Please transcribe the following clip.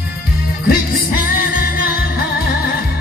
괜찮아.